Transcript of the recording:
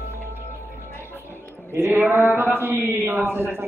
Et les voilà partis dans cette